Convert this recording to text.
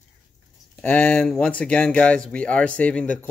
And once again, guys, we are saving the